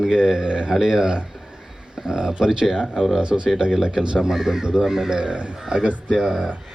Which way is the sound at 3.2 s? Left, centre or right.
Right.